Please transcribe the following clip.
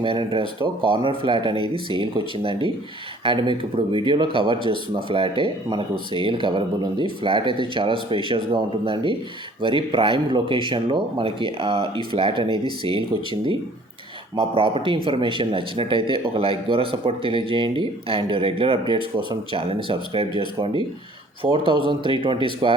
Main ఎంట్రన్స్తో corner flat అనేది సేల్కి వచ్చిందండి. అండ్ మీకు ఇప్పుడు వీడియోలో కవర్ చేస్తున్న ఫ్లాటే మనకు సేల్కి అవైలబుల్ ఉంది. ఫ్లాట్ అయితే చాలా స్పేషియస్గా ఉంటుందండి. వెరీ ప్రైమ్ లొకేషన్లో మనకి ఈ ఫ్లాట్ అనేది సేల్కి వచ్చింది. మా ప్రాపర్టీ ఇన్ఫర్మేషన్ నచ్చినట్టయితే ఒక లైక్ ద్వారా సపోర్ట్ తెలియజేయండి. And regular updates కోసం ఛానల్ని సబ్స్క్రైబ్ చేసుకోండి. 4320 square.